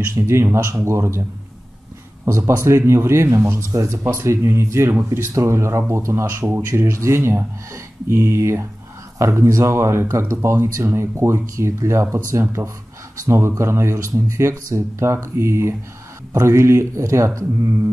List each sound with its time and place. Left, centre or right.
0.1 s speech: right
2.2 s speech: right